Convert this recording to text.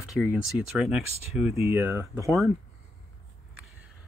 Here you can see it's right next to the horn.